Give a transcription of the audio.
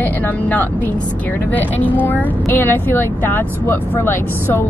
And I'm not being scared of it anymore. And I feel like that's what for like so